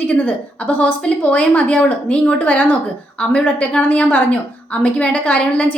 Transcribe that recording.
ഇരിക്കുന്നത്. അപ്പൊ ഹോസ്പിറ്റലിൽ പോയേ മതിയാവുള്ളൂ. നീ ഇങ്ങോട്ട് വരാൻ നോക്ക്. അമ്മയുടെ ഒറ്റക്കാണെന്ന് ഞാൻ പറഞ്ഞു. അമ്മയ്ക്ക് വേണ്ട കാര്യങ്ങളെല്ലാം.